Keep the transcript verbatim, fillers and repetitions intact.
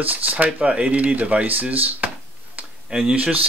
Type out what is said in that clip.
Let's type uh, A D B devices, and you should